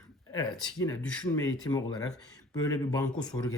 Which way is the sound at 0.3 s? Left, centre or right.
Centre.